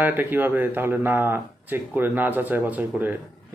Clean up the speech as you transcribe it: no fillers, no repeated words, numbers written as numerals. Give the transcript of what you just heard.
এটা কিভাবে তাহলে না চেক করে, না যাচাই বাছাই করে?